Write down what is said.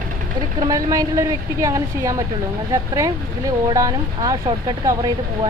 ഒരു ക്രിമിനൽ മൈൻഡുള്ള ഒരു വ്യക്തിക്ക് അങ്ങനെ ചെയ്യാൻ പറ്റുള്ളൂ. എന്ന് വെച്ചാൽ അത്രയും ഇതിൽ ഓടാനും ആ short cut cover ചെയ്ത് പോകാനും.